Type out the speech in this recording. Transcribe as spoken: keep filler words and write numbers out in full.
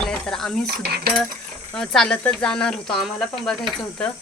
नाही तर आम्ही सुद्धा अ, चालतच जाणार होतो. आम्हाला पण बघायचं होतं.